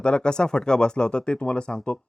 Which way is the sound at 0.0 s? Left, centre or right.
Left.